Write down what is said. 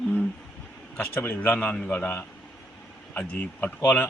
కష్టపడే విధానాన్ని కూడా అది పట్టుకోవాలని.